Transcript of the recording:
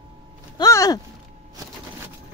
Ah.